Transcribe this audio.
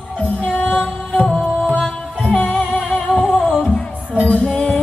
หนึ่งดวงแก้วสู่เล